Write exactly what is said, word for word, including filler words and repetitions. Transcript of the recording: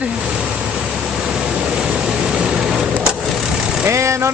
And on